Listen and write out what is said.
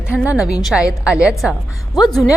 विद्यार्थ्यांना नवीन शाळेत आल्याचा व जुन्या.